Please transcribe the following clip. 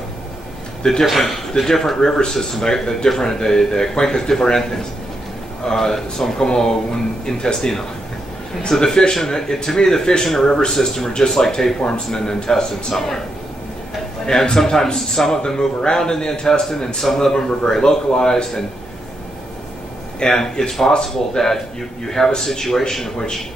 The different river systems, the cuencas diferentes, son como un intestino. So to me, the fish in a river system are just like tapeworms in an intestine somewhere. And sometimes some of them move around in the intestine, and some of them are very localized, and it's possible that you have a situation in which